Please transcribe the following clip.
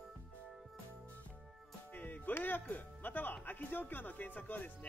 ご予約または空き状況の検索はですね、